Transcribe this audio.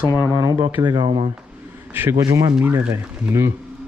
Maromba, olha que legal, mano. Chegou de uma milha, velho. Nu.